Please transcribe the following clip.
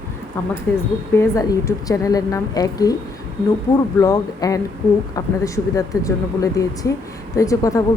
আমার Facebook page আর YouTube চ্যানেলের নাম একই, নূপুর blog and cook, আপনাদের সুবিধার্থের জন্য বলে দিয়েছি। তো এই যে কথা বলতে।